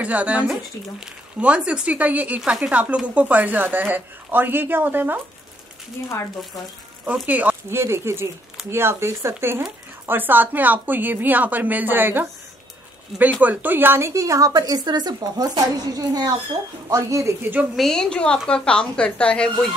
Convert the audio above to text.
जाता है हमें 160 का। 160 का ये एक पैकेट आप लोगों को पड़ जाता है। और ये क्या होता है मैम? ये hard buffer. Okay, और ये देखिए जी, ये आप देख सकते हैं। और साथ में आपको ये भी यहाँ पर मिल जाएगा। बिल्कुल, तो यानी कि यहाँ पर इस तरह से बहुत सारी चीजें हैं आपको। और ये देखिए जो मेन जो आपका काम करता है वो।